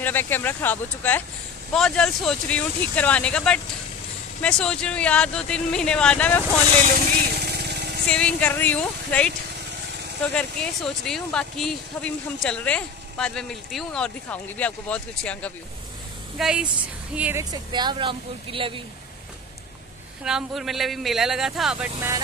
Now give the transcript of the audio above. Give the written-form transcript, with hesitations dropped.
मेरा back camera ख़राब हो चुका है, बहुत जल्द सोच रही हूँ ठीक करवाने का, बट मैं सोच रही हूँ यार 2-3 महीने बाद ना मैं फ़ोन ले लूँगी, सेविंग कर रही हूँ राइट, तो करके सोच रही हूँ। बाकी अभी हम चल रहे हैं, बाद में मिलती हूँ और दिखाऊंगी भी आपको बहुत कुछ यहाँ का व्यू। गाइस ये देख सकते हैं आप रामपुर की लवी, रामपुर में लवी मेला लगा था, बट मैं।